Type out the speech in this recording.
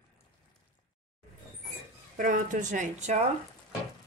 Pronto, gente, ó.